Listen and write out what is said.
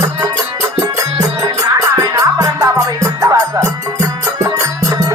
Narayana Parandhama Vaikunthavasa.